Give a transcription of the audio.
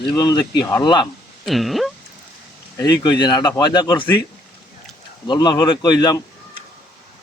জীবন যে কি হরলাম এই কই যে একটা ফয়দা করছি, গলমা পরে কইলাম।